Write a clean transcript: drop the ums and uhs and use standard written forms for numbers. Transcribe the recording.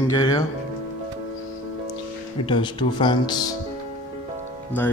Area. It has two fans, light.